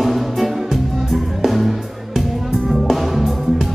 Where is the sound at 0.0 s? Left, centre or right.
Centre.